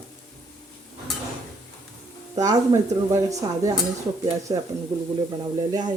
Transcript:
तर आज मैत्रीण बघा, साधे आणि सोपे असे आपण गुलगुले बनवलेले आहे.